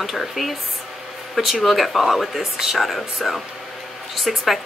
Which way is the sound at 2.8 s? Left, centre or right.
Centre.